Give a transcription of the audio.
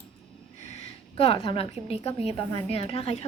ก็สำหรับคลิปนี้ก็มีประมาณนี้ถ้าใครชอบ